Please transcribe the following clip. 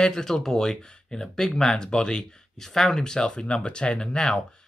Little boy in a big man's body. He's found himself in number 10, and now